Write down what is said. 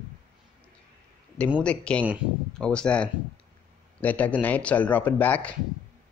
They move the king. What was that? They attack the knight, so I'll drop it back.